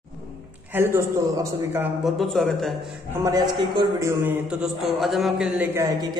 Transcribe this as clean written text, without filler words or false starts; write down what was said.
Hello दोस्तों, आप सभी का बहुत बहुत स्वागत है हमारे आज की एक और वीडियो में। तो दोस्तों आज हम आपके लिए लेके आए कि।